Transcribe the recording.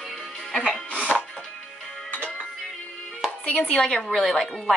Okay. So you can see like it really like